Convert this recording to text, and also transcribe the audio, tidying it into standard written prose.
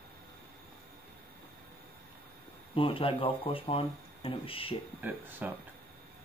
We went to that golf course pond, and it was shit. It sucked.